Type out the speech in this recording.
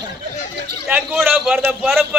என் கூட பிறந்த பொறப்பு.